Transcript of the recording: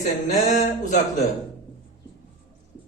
Eksenine uzaklığı.